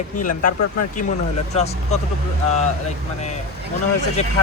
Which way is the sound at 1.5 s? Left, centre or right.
Centre.